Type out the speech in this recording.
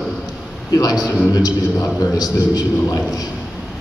He likes to nudge me about various things, you know, like